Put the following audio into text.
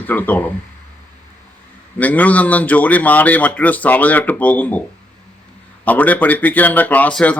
സംബന്ധിച്ചിടത്തോളം നിങ്ങളിൽ നിന്നും ജോലി മാറി മറ്റൊരു സ്ഥാപനമായിട്ട് പോകുമ്പോൾ അവിടെ പഠിപ്പിക്കേണ്ട ക്ലാസ്.